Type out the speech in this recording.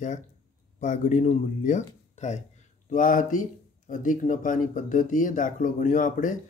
પાઘડીનું મૂલ્ય થાય. તો આ હતી અધિક નફાની પદ્ધતિએ દાખલો ગણ્યો આપણે.